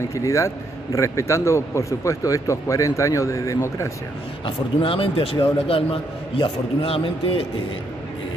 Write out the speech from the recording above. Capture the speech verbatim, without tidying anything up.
Tranquilidad, respetando por supuesto estos cuarenta años de democracia. Afortunadamente ha llegado la calma y afortunadamente eh,